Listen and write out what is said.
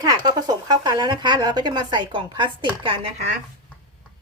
ค่ะก็ผสมเข้ากันแล้วนะคะแล้วเราก็จะมาใส่กล่องพลาสติกกันนะคะ